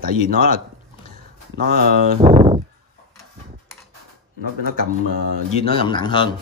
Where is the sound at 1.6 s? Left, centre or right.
Right.